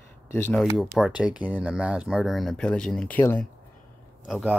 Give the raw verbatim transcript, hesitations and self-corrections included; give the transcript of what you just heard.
Just know you were partaking in the mass murdering and pillaging and killing of God.